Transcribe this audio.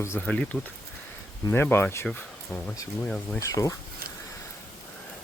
Взагалі тут не бачив. Ось одну я знайшов.